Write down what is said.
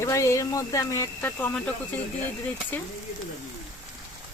এবার এর মধ্যে আমি একটা টমেটো কুচি দিয়ে দিচ্ছি।